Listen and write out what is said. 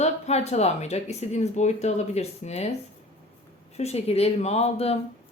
Parçalanmayacak. İstediğiniz boyutta alabilirsiniz. Şu şekilde elime aldım.